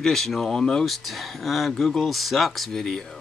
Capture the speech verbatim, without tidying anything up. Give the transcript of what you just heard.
Traditional almost uh, Google sucks video.